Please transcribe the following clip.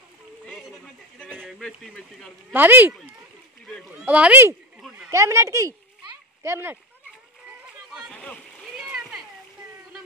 भाभी, ओ भाभी, क्या मिनट की, क्या मिनट?